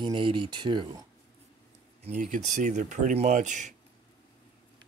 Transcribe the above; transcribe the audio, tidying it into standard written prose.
1982. And you can see they're pretty much